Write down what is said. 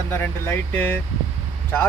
அந்த ரெண்டு லைட்டு.